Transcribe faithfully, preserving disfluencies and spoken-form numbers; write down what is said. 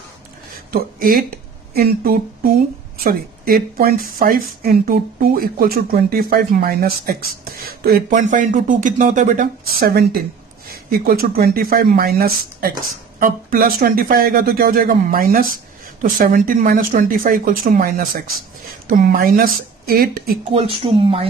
तो eight into two sorry eight point five into two equals to twenty five minus x. तो eight point five into two कितना होता है बेटा, seventeen equals to twenty five minus x. अब plus twenty five आएगा तो क्या हो जाएगा, माइनस, तो seventeen minus twenty five equals to minus x, तो minus eight equals to minus.